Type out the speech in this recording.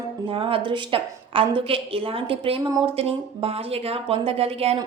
నా అదృష్టం. అందుకే ఇలాంటి ప్రేమమూర్తిని భార్యగా పొందగలిగాను.